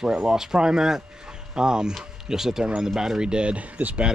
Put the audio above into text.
We're at Lost Primatte. You'll sit there and run the battery dead. This battery.